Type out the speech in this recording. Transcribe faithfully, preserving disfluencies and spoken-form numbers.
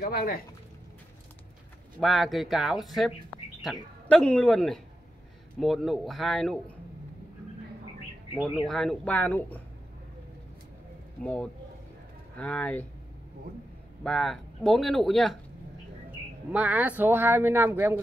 Các bác này, ba cây cáo xếp thẳng tưng luôn này, một nụ, hai nụ, một nụ, hai nụ, ba nụ, một, hai, ba, bốn cái nụ nhá. Mã số hai mươi lăm của em.